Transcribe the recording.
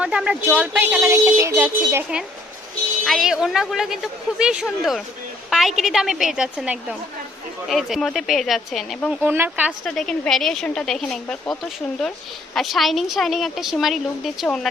মধ্যে আমরা জলপাই কালার একটা পেয়ে যাচ্ছি দেখেন। আর এই ওড়নাগুলো কিন্তু খুবই সুন্দর, পাইকারি দামে পেয়ে যাচ্ছেন একদম। এই যে মধ্যে পেয়ে যাচ্ছেন। এবং ওড়নার কাজটা দেখেন, ভ্যারিয়েশনটা দেখেন একবার কত সুন্দর। আর শাইনিং শাইনিং একটা শিমারি লুক দিচ্ছে ওড়না।